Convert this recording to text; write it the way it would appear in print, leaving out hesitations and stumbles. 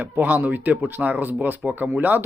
Погано йти починає розброс по акумулятору.